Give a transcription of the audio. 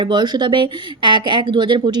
বয়স হতে হবে 1/1/2025।